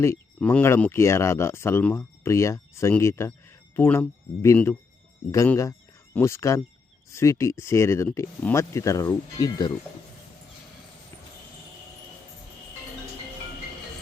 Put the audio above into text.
ಮಂಗಳಮುಖಿಯರಾದ ಸಲ್ಮಾ, ಪ್ರಿಯಾ, ಸಂಗೀತ, ಪೂನಂ, ಬಿಂದು, ಗಂಗಾ, ಮುಸ್ಕಾನ್, ಸ್ವೀಟಿ ಸೇರಿದಂತೆ ಮತ್ತಿತರರು ಇದ್ದರು.